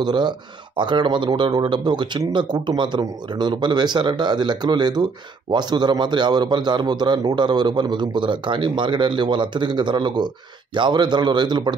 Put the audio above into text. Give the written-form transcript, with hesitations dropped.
ధర. అక్కడ మాత్రం 160, 170. ఒక చిన్న కుట్టు మాత్రం 200 రూపాయలు వేశారట, అది లెక్కలో లేదు. వాస్తవ ధర మాత్రం 50 రూపాయలు ప్రారంభ ధర, 160 రూపాయలు ముగింపు ధర. కానీ మార్కెట్ యార్డులో ఇవాళ అత్యధికంగా ధరలకు యావరేజ్ ధరలు రైతులు పడుతున్న.